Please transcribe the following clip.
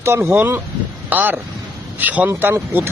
হন আর সন্তান কোথায়।